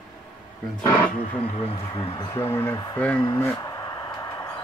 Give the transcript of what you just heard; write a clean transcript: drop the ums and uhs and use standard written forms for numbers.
225, siamo in FM.